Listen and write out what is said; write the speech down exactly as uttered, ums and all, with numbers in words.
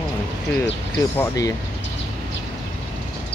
ชื่อชื่อเพราะดี